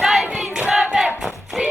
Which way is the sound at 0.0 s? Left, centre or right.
Centre.